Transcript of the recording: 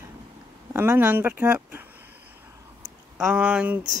I'm in Inverkip and